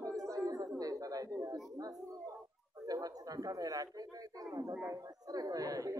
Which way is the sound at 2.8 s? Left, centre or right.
Right.